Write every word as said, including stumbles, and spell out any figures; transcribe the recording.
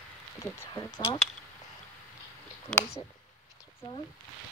It turns off. Close it. Turns on.